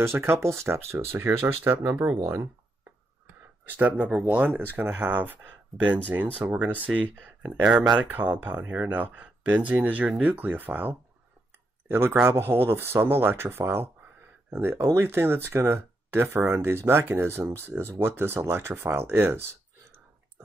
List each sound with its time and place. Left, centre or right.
0.0 s speech: right
3.6 s speech: right
6.5 s speech: right
7.6 s speech: centre
8.1 s speech: right